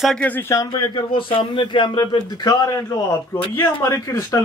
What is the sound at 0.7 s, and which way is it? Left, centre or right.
A man's voice, left.